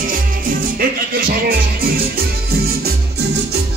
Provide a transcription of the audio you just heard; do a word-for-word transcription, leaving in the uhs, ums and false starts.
Venga, qué sabor.